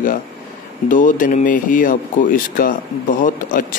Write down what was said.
2 दिन में ही आपको इसका बहुत अच्छा।